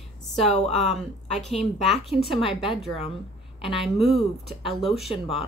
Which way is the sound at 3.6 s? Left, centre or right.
Centre.